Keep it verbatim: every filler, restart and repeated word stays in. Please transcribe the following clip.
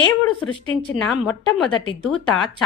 దేవుడు సృష్టించిన మొట్టమొదటి దూత.